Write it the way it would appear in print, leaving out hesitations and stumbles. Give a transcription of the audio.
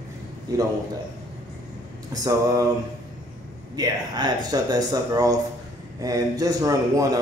You don't want that. So yeah, I had to shut that sucker off and just run one.